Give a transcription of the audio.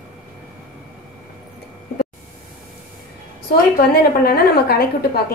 So இப்போ வந்து என்ன பண்ணலாம்னா நம்ம கலக்கி விட்டு பார்க்கலாம்.